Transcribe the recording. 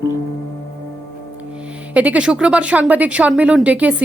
এদিকে শুক্রবার সাংবাদিক সম্মেলন ডেকে।